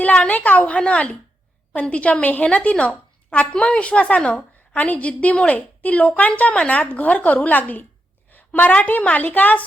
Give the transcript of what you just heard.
तिला अनेक आव्हानं आली, पण तिच्या मेहनतीनं, आत्मविश्वासानं आणि जिद्दीमुळे ती लोकांच्या मनात घर करू लागली. मराठी मालिका.